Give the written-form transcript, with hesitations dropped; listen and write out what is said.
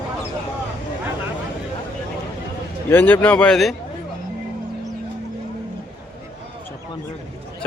ఏం చెప్పినావు బాయ్ అది?